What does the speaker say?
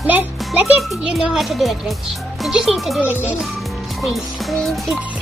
Let's see if you know how to do it, Rich. You just need to do like this. Squeeze. Squeeze.